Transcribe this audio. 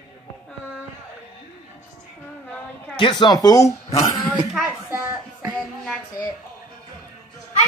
I don't know. Get some, fool. No, he kind of sucks, and that's it.